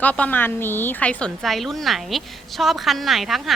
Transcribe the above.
ก็ประมาณนี้ใครสนใจรุ่นไหน ชอบคันไหนทักหา